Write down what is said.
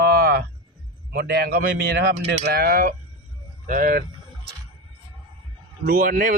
มดแดงก็ไม่มีนะครับมันดึกแล้ว แต่ รวนให้